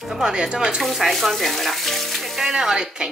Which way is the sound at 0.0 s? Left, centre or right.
Centre.